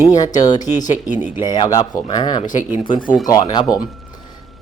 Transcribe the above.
นี่ฮะเจอที่เช็คอินอีกแล้วครับผมมาเช็คอินฟื้นฟูก่อนนะครับผม